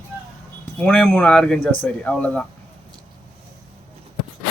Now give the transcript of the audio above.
மூணே மூணு organza sorry, அவ்வளோதான்.